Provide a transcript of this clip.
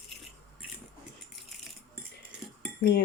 Mie.